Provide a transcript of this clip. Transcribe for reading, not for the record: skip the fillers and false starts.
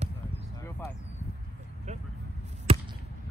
0-5.